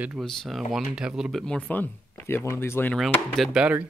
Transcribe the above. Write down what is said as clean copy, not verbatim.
Was wanting to have a little bit more fun. If you have one of these laying around with a dead battery,